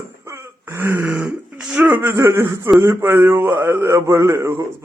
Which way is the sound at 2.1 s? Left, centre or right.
Right.